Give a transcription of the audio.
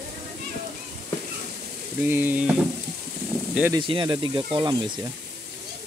Ini dia di sini ada 3 kolam guys ya.